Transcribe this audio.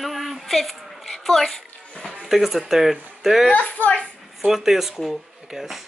Fifth, fourth. I think it's the third. Third? No, fourth. Fourth day of school, I guess.